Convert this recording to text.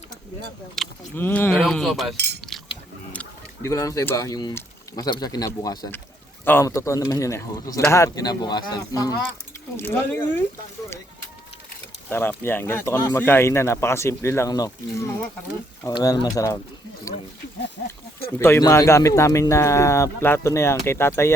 Pero ang sopas, hindi ko lang sa iba, yung masarap siya kinabukasan. Oo, totoo naman yun eh. Oo, masarap Lahat. siya kinabukasan. Sarap yan. Ganito kami magkain na. Napakasimple lang, no? Oo, oh, masarap. Ito yung mga gamit namin na plato na yan kay tatay.